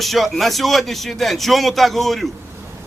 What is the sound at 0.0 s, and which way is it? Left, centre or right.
A man's voice, centre.